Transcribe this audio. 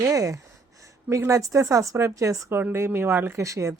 మీకు నచ్చితే సబ్స్క్రైబ్ చేసుకోండి, మీ వాళ్ళకి షేర్.